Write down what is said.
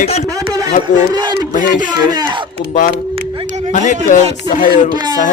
ಹಾಗೂ ಮಹೇಶ್ ಕುಂಬಾರ್, ಅನೇಕ ಸಹಾಯ.